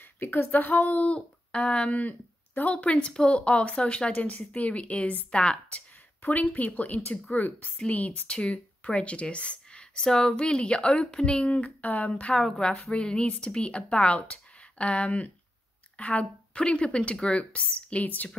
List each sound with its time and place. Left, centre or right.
0.0 s speech: left